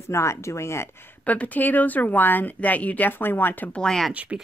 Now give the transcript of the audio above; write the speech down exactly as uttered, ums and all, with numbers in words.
Not doing it. But potatoes are one that you definitely want to blanch because